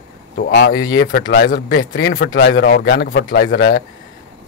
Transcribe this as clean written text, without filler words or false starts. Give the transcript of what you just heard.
तो ये फर्टिलाइज़र बेहतरीन fertiliser, organic fertiliser है।